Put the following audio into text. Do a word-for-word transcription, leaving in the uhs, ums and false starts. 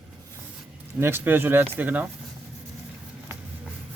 Next পেজে চলে যাচ্ছি, দেখে নাও।